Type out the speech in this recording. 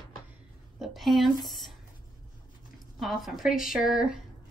the pants off. I'm pretty sure.